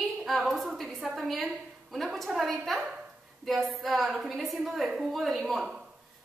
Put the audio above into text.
Y vamos a utilizar también una cucharadita de lo que viene siendo de jugo de limón.